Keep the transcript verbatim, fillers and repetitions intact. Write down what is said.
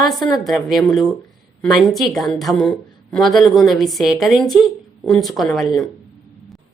వాసన ద్రవ్యములు, మంచి గంధము మొదలగునవి సేకరించి ఉంచుకొనవలెను.